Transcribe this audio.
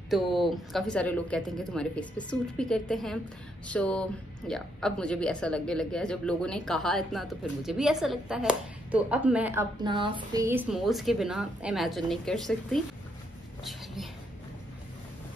तो काफ़ी सारे लोग कहते हैं कि तुम्हारे फेस पे सूट भी करते हैं। सो या अब मुझे भी ऐसा लगने लग गया है, जब लोगों ने कहा इतना तो फिर मुझे भी ऐसा लगता है। तो अब मैं अपना फेस मोल्स के बिना इमेजिन नहीं कर सकती। चलिए।